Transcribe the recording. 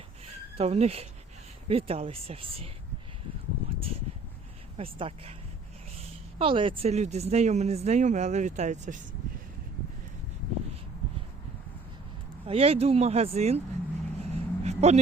То в них віталися всі. От. Ось так. Але це люди знайомі, незнайомі, але вітаються всі. А я йду в магазин.